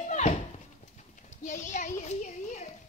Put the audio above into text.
Ja, hier, hier, hier.